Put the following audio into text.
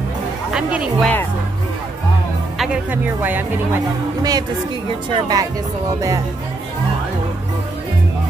I'm getting wet. I gotta come your way. I'm getting wet. You may have to scoot your chair back just a little bit.